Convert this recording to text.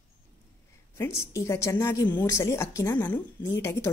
Friends, ಈಗ ಚೆನ್ನಾಗಿ 3 ಸಲ ಅಕ್ಕಿನ ನಾನು ನೀಟಾಗಿ.